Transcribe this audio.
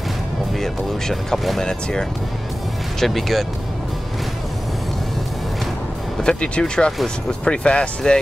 We'll be at Volusia in a couple of minutes here. Should be good. The 52 truck was pretty fast today.